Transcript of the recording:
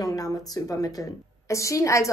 Stellungnahme zu übermitteln. Es schien also